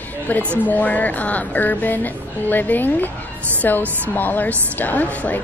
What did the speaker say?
But it's more urban living, so smaller stuff.